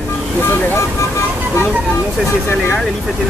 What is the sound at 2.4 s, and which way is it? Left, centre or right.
Speech, left.